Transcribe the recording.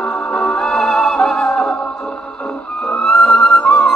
(no speech)